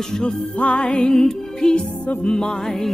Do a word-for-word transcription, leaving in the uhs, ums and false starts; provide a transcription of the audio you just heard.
Shall find peace of mind.